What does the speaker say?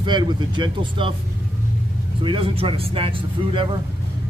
Fed with the gentle stuff, so he doesn't try to snatch the food ever.